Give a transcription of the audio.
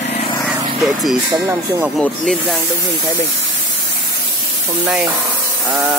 Địa chỉ 65 Kim Ngọc 1, Liên Giang, Đông Hưng, Thái Bình. Hôm nay.